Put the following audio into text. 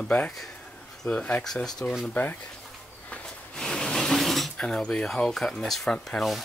The back, the access door in the back, and there'll be a hole cut in this front panel.